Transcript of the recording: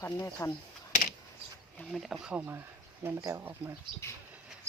พันธุ์แม่พันธุ์ ยังไม่ได้เอาเข้ามา ยังไม่ได้เอาออกมา